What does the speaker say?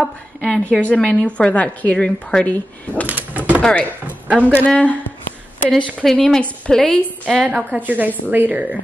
And here's the menu for that catering party. All right, I'm gonna finish cleaning my place and I'll catch you guys later.